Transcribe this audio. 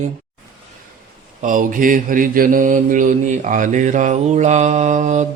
अवघे हरिजन मिळूनी आले राऊळा.